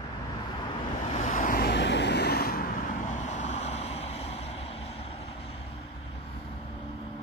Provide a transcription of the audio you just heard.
(no speech)